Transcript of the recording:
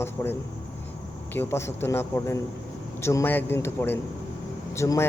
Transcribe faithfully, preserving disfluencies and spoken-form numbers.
পড়েন, কেউ পাঁচ ওয়াক্ত না পড়েন, জুম্মায় একদিন তো পড়েন। জুম্মায়।